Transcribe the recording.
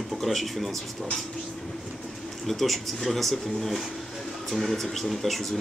Покращить фінансову ситуацію. Для того, щоб ці борги гасити, ми навіть в цьому році пішли на те, що звільнили.